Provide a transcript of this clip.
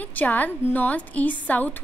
चार north east south.